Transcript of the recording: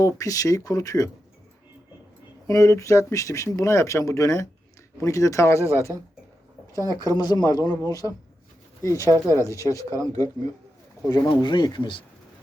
O pis şeyi kurutuyor. Bunu öyle düzeltmiştim. Şimdi buna yapacağım bu döne. Bununki de taze zaten. Bir tane kırmızım vardı, onu bulsam. İçeride herhalde. İçerisi karanlık, görünmüyor. Kocaman uzun ya kümes.